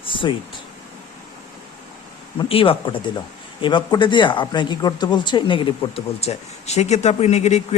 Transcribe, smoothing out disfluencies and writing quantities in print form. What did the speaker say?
Sweet. মানে এই বাক্যটা দিল। এই বাক্যটা দিয়ে আপনাকে কি করতে বলছে? নেগেটিভ করতে বলছে। সেক্ষেত্রে আপনি নেগেটিভ।